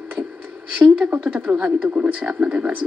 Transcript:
সেইটা কতটা প্রভাবিত করেছে আপনাদের?